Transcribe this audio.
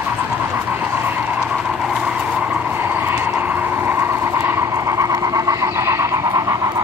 (no speech)